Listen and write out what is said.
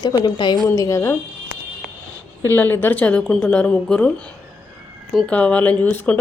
కొంచెం టైం ఉంది కదా, పిల్లలు ఇద్దరు చదువుకుంటున్నారు ముగ్గురు. ఇంకా వాళ్ళని చూసుకుంటూ.